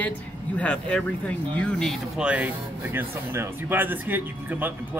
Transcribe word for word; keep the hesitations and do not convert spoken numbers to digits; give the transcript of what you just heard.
You have everything you need to play against someone else. You buy this kit, you can come up and play.